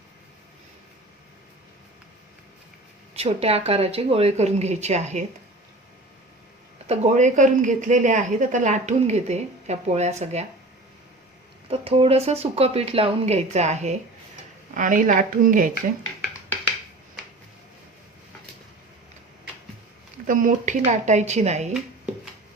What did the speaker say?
छोट्या आकाराचे गोळे करून घ्यायचे आहेत. आता गोळे करून घेतलेले आहेत. आता लाटून घेते ह्या पोळ्या सगळ्या. तर थोडंसं सुकं पीठ लावून घ्यायचं आहे आणि लाटून घ्यायचे. तर मोठी लाटायची नाही.